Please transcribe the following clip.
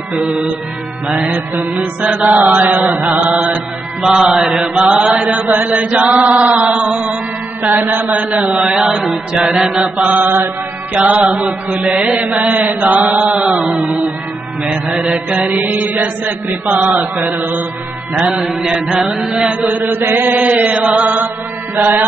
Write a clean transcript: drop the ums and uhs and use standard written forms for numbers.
तू मैं तुम सदा उधार। बार बार बल जाऊं तन मन अरु चरण पार। क्या मुख ले मैं गाऊं मेहर करी जस कृपा करो। धन्य धन्य गुरुदेवा दया।